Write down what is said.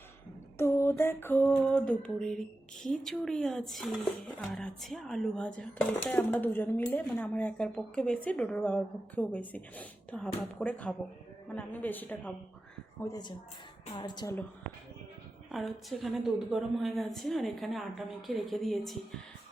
তো দেখো দুপুরের খিচুড়ি আছে আর আছে আলু ভাজা। তো এটাই আমরা দুজন মিলে, মানে আমার একার পক্ষে বেশি, ডোডোর বাবার পক্ষেও বেশি, তো হাফ হাফ করে খাবো, মানে আমি বেশিটা খাবো, বুঝেছো? আর চলো, আর হচ্ছে এখানে দুধ গরম হয়ে গেছে, আর এখানে আটা মেখে রেখে দিয়েছি।